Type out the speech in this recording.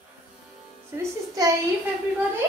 So this is Dave, everybody.